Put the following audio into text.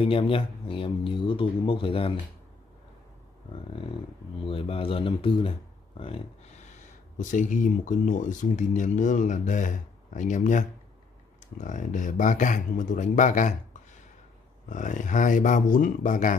Anh em nhé, anh em nhớ tôi cái mốc thời gian này. Đấy, 13 giờ 54 này. Đấy. Tôi sẽ ghi một cái nội dung tin nhắn nữa là đề anh em nhé. Đấy, đề ba càng, hôm nay tôi đánh ba càng. Đấy, 2 3 4 ba càng.